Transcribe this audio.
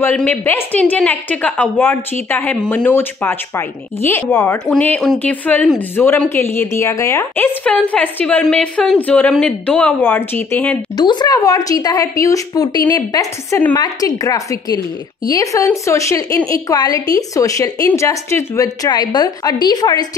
में best Indian actor का award जीता है मनोज बाजपेयी ने। ये अवार्ड उन्हें उनकी फिल्म जोरम के लिए दिया गया। इस फिल्म फेस्टिवल में फिल्म जोरम ने 2 अवार्ड जीते हैं। दूसरा अवार्ड जीता है पीयूष पुटी ने best cinematic graphic के लिए। ये film social inequality, social injustice with tribal और डिफॉरेस्टेशन।